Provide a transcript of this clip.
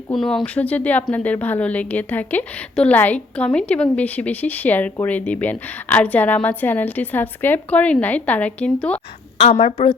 কোনো অংশ যদি আপনাদের ভালো লেগে থাকে তো লাইক, কমেন্ট এবং বেশি বেশি শেয়ার করে দিবেন। আর যারা আমার চ্যানেলটি সাবস্ক্রাইব করেন নাই তারা কিন্তু আমার।